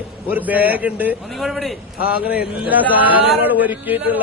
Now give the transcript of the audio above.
ഒരു ബാഗ് ഉണ്ട്. അങ്ങനെ എല്ലാ സാധനങ്ങളും ഒരുക്കിയിട്ടുള്ള.